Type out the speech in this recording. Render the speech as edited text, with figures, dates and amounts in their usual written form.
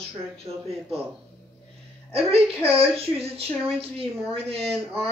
Try to kill people. Every coach who is determined to be more than.